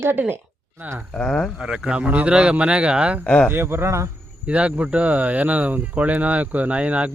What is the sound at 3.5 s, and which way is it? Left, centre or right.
Speech, right.